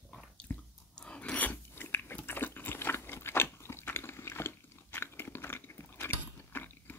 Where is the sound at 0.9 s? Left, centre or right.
Centre; by 4.6 s left.